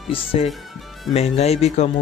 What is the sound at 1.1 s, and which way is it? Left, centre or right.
Speech, left.